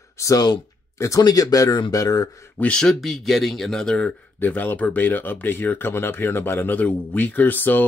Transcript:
So it's going to get better and better. We should be getting another developer beta update here coming up here in about another week or so.